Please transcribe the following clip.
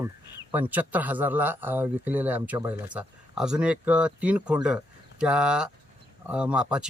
75,000ला विकलेला आहे आमच्या बैलाचा. अजून एक 3 खोंड त्या मापाची.